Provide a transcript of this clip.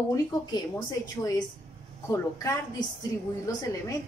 Lo único que hemos hecho es colocar, distribuir los elementos.